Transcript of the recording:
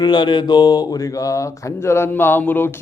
오늘날에도 우리가 간절한 마음으로.